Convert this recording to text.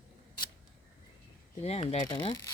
ഇതിനെ രണ്ടായിട്ടങ്ങ്.